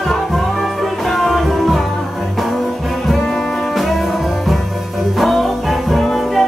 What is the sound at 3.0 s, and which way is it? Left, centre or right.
Music, centre.